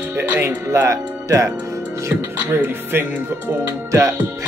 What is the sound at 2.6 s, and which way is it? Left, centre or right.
Speech, right.